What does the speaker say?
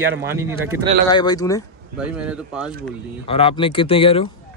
यार मान ही नहीं रहा। कितने लगाए भाई तूने? भाई मैंने तो 5 बोल दिए। और आपने कितने कह रहे हो?